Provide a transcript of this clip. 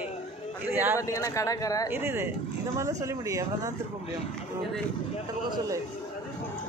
இது யார் பார்த்தீங்கன்னா கடற்கரை. இது இந்த மாதிரிலாம் சொல்ல முடியும், அப்புறம் தான் திருப்ப முடியும். இது இந்த பக்கம் சொல்லு.